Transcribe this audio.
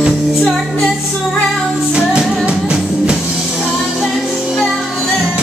Darkness surrounds us, silence.